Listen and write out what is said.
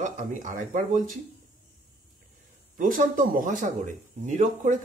আমি আরেকবার বলছি, প্রশান্ত মহাসাগরে নিরক্ষরেখা।